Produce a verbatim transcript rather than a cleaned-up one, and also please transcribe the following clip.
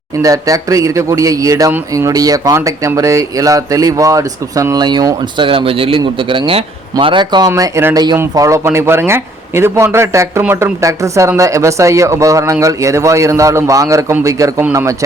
இந்த டிராக்டர் இருக்கக்கூடிய இடம், எங்களுடைய காண்டாக்ட் நம்பரு எல்லா தெளிவாக டிஸ்கிரிப்ஷன்லையும் இன்ஸ்டாகிராம் பேஜ்லையும் கொடுத்துக்கிறேங்க. மறக்காமல் இரண்டையும் ஃபாலோ பண்ணி பாருங்கள். இது போன்ற டிராக்டர் மற்றும் டிராக்டர் சார்ந்த விவசாய உபகரணங்கள் எதுவாக இருந்தாலும் வாங்கறக்கும் விற்கிறக்கும் நம்ம.